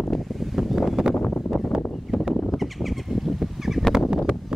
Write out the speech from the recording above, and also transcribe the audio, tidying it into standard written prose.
(no speech)